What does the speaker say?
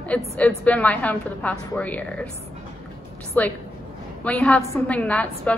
It's been my home for the past 4 years. Just like when you have something that special.